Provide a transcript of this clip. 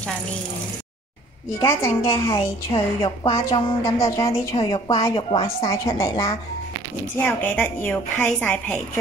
上面。而家整嘅係脆肉瓜盅，咁就將啲脆肉瓜肉挖晒出嚟啦，然之後記得要批晒皮。